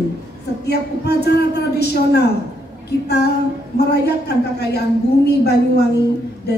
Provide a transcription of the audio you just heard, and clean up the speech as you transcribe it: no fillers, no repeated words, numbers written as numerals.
Setiap upacara tradisional kita merayakan kekayaan bumi Banyuwangi dan.